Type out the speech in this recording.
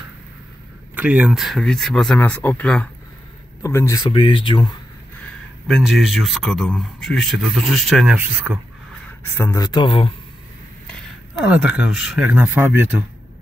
Klient, widz chyba zamiast Opla, to będzie sobie jeździł, będzie jeździł Skodą. Oczywiście do czyszczenia wszystko standardowo, ale taka już jak na Fabie to.